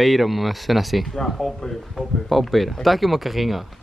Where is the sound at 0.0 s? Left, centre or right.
Centre.